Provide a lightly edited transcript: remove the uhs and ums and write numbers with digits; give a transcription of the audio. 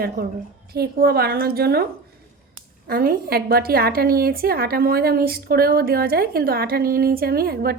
করব। ঠেকুয়া বানানোর জন্য আমি এক বাটি আটা নিয়েছি। আটা ময়দা মিক্সড করেও দেওয়া যায়, কিন্তু আটা নিয়ে নিয়েছি আমি এক বাটি।